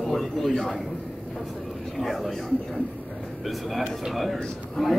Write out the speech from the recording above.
A little young. Yeah, a little young. But it's 100.